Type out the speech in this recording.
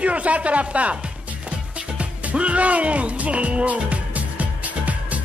Diyoruz her tarafta.